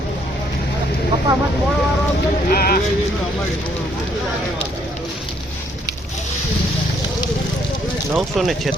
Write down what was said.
900.